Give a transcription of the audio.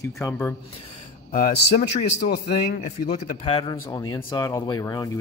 Cucumber. Symmetry is still a thing. If you look at the patterns on the inside all the way around, you